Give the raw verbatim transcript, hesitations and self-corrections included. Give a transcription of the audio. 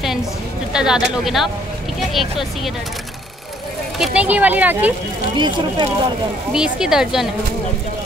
जितना ज़्यादा लोगे ना आप, ठीक है। एक सौ अस्सी के दर्जन। कितने की वाली राखी? बीस रुपए की दर्जन। बीस की दर्जन है।